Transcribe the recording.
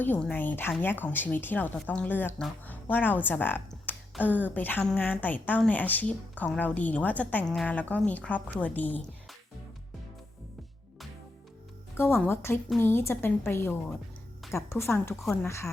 อยู่ในทางแยกของชีวิตที่เราจะต้องเลือกเนาะว่าเราจะแบบ ไปทำงานไต่เต้าในอาชีพของเราดี หรือว่าจะแต่งงานแล้วก็มีครอบครัวดี ก็หวังว่าคลิปนี้จะเป็นประโยชน์กับผู้ฟังทุกคนนะคะ